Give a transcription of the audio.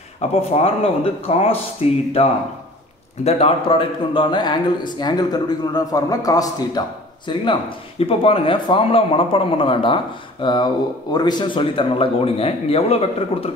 அப்போ ஃபார்முலா வந்து cos theta. இந்த டாட் ப்ராடக்ட் உண்டான ஆங்கிள் கண்டுபிடிக்கணுண்டான formula cos theta. சரிங்களா? இப்போ பாருங்கள், ஃபார்முலா மனப்பாடம் பண்ண வேண்டாம். ஒரு விஷயம் சொல்லித்தரேன், நல்லா கவனிங்க. இங்கே எவ்வளோ வெக்டர் கொடுத்துருக்காங்க?